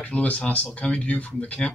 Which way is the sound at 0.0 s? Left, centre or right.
Left.